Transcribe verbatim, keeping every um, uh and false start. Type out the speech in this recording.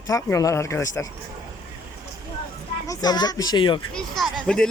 Takmıyorlar arkadaşlar. Mesela Yapacak bir şey yok. Biz de arada Bu deli.